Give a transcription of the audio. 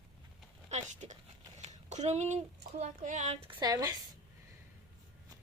Açtık. Kuromi'nin kulakları artık serbest.